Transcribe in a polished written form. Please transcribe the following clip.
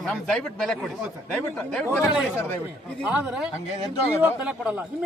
ನಮ್ ದಯವಿಟ್ಟು ಬೆಲೆ ಕೊಡಿ ಸರ್, ದಯವಿಟ್ಟು ದಯವಿಟ್ಟು ಬೆಲೆ ಕೊಡಿ ಸರ್, ದಯವಿಟ್ಟು. ಆದ್ರೆ ಹಂಗೆ ಎದ್ದು ಬೆಲೆ ಕೊಡಲ್ಲ. ನಿಮ್ಮ.